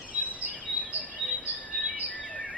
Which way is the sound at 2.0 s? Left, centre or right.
Left.